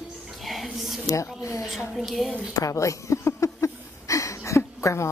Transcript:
Yes. Yep. Probably gonna go shopping again. Probably. Grandma.